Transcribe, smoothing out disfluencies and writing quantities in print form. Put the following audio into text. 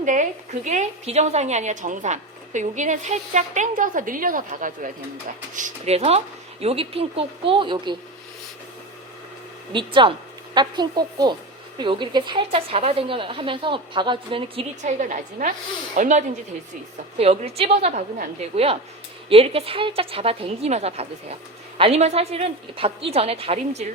근데 그게 비정상이 아니라 정상. 그래서 여기는 살짝 당겨서 늘려서 박아줘야 되는 거야. 그래서 여기 핀 꽂고 여기 밑점 딱 핀 꽂고 그리고 여기 이렇게 살짝 잡아당겨 하면서 박아주면 길이 차이가 나지만 얼마든지 될 수 있어. 그래서 여기를 찝어서 박으면 안 되고요. 얘 이렇게 살짝 잡아당기면서 박으세요. 아니면 사실은 박기 전에 다림질로.